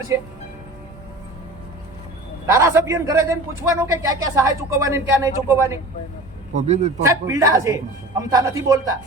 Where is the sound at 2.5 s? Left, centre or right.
Centre.